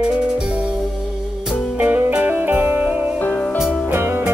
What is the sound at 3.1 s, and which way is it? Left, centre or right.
Music, left.